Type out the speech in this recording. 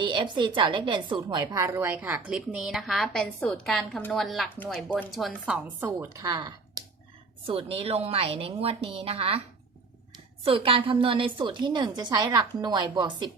FC เจาะเลขเด่นสูตรหวยพารวยค่ะ คลิปนี้นะคะ เป็นสูตรการคำนวณหลักหน่วยบนชน 2 สูตรค่ะ สูตรนี้ลงใหม่ในงวดนี้นะคะ สูตรการคำนวณในสูตรที่ 1 จะใช้หลักหน่วยบวก